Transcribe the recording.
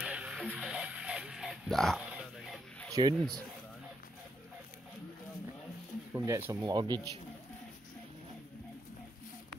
Nah. Tunes. Go and get some luggage.